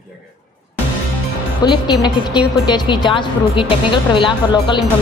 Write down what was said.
किया गया। Police team ने CCTV footage की जांच शुरू की। Technical surveillance और लोकल।